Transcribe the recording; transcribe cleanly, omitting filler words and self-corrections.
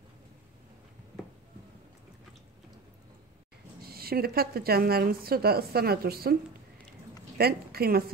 Şimdi patlıcanlarımız suda ıslana dursun. Ben kıymasını